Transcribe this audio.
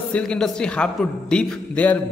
Silk industry have to dip their